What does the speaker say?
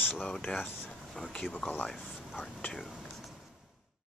Slow Death of a Cubicle Life, Part 2.